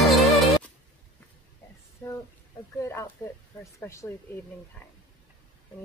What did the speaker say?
Yes, so a good outfit for especially the evening time. When